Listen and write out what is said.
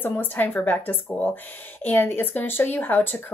It's almost time for back to school, and it's going to show you how to